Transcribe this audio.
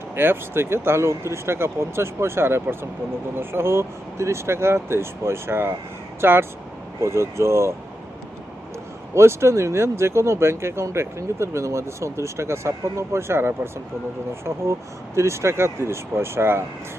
Apps থেকে, তাহলে 29 টাকা 50 পয়সা, 2.5% প্রণোদনা সহ 30 টাকা 23 পয়সা চার্জ প্রযোজ্য। ওয়েস্টার্ন ইউনিয়ন যে কোনো ব্যাংক অ্যাকাউন্টে 1 রিঙ্গিতের বিনিময় দিচ্ছে 29 টাকা 56 পয়সা, 2.5% প্রণোদনা সহ 30 টাকা 30 পয়সা।